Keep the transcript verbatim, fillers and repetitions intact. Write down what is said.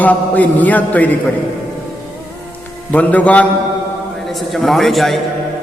ওই নিয়াত তৈরি করে। বন্ধুগণ, হয়ে যায়।